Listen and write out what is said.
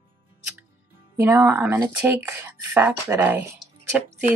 You know, I'm going to take the fact that I tipped